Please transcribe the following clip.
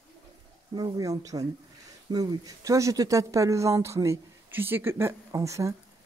Mais oui, Antoine. Mais oui. Toi, je te tâte pas le ventre, mais tu sais que... Ben, enfin.